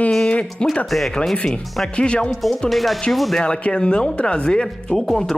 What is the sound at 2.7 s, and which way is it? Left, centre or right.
Speech, centre.